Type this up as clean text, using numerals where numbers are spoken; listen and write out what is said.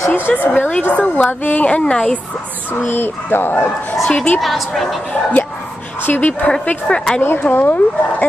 She's just really just a loving and nice, sweet dog. She'd be, yes, she would be perfect for any home.